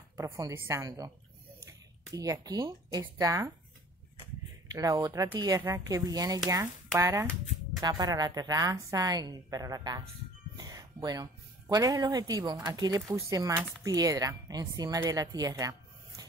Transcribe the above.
Profundizando. Y aquí está la otra tierra que viene ya para acá, para la terraza y para la casa. Bueno, ¿cuál es el objetivo? Aquí le puse más piedra encima de la tierra.